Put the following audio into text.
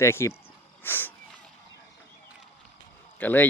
แต่คลิป ก็เลย